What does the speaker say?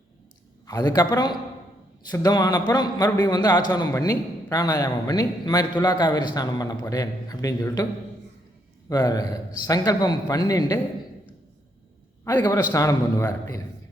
அதுக்கப்புறம் சுத்தமானப்புறம் மறுபடியும் வந்து ஆச்சமனம் பண்ணி பிராணாயாமம் பண்ணி இந்த மாதிரி துலா காவேரி ஸ்நானம் பண்ண போகிறேன் அப்படின்னு சொல்லிட்டு வேறு சங்கல்பம் பண்ணிட்டு அதுக்கப்புறம் ஸ்நானம் பண்ணுவார் அப்படின்னு.